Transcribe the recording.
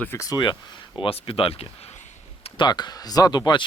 Зафіксує у вас педальки. Так, ззаду бачимо.